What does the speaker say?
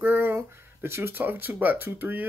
Girl that you was talking to about 2-3 years.